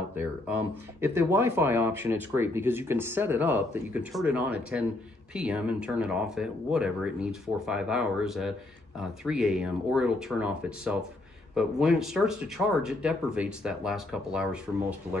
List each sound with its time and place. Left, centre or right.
0.1 s speech: centre